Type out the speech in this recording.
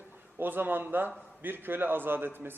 O zaman da bir köle azat etmesi.